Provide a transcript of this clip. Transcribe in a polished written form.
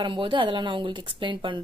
வரும்போது அதெல்லாம் நான் உங்களுக்கு எக்ஸ்பிளைன் பண்ணுறேன்.